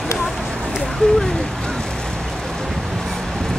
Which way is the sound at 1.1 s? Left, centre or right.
Centre.